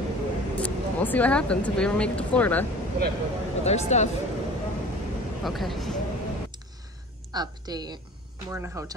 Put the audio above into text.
We'll see what happens if we ever make it to Florida with our stuff. Okay. Update. We're in a hotel.